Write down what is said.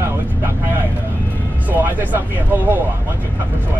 我已经打开来了，锁还在上面，厚厚啊，完全看不出来。